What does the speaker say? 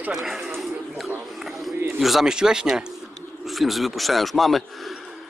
Już zamieściłeś? Nie. Już film z wypuszczenia już mamy.